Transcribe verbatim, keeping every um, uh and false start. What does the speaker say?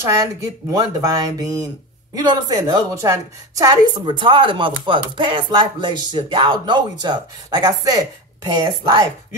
Trying to get one divine being. You know what I'm saying? The other one trying to... Child, these some retarded motherfuckers. Past life relationship. Y'all know each other. Like I said, past life. You